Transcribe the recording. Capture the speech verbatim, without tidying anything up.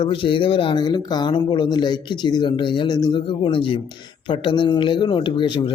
ചെയ്തവരാണെങ്കിലും കാണുമ്പോൾ ഒന്ന് ലൈക്ക് ചെയ്ത് കണ്ടു കഴിഞ്ഞാൽ നിങ്ങൾക്ക് ഗുണം ചെയ്യും. പെട്ടെന്ന് നിങ്ങളിലേക്ക് നോട്ടിഫിക്കേഷൻ വരും.